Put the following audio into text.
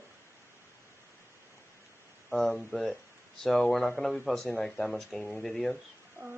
But so we're not gonna be posting like that much gaming videos.